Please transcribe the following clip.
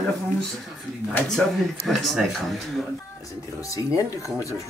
Von uns. Halt so viel, was reinkommt. Das sind die Rosinen, die kommen zum Schluss.